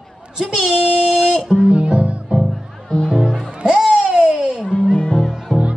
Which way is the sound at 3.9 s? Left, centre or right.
Right.